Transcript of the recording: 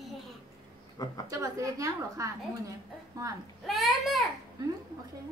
จะว่าสิเฮ็ดหยังเหรอค่ะมื้อนี้ฮ้อน โอเค